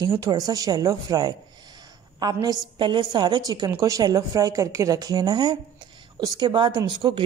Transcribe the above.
हूँ थोड़ा सा शैलो फ्राई। आपने पहले सारे चिकन को शैलो फ्राई करके रख लेना है, उसके बाद हम उसको।